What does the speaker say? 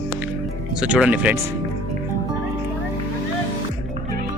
So చూడండి friends.